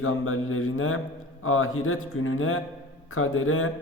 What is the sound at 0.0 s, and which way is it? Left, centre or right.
A man's voice, left.